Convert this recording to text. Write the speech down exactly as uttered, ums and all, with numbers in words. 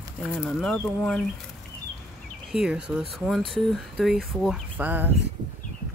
And another one here. So it's one, two, three, four, five.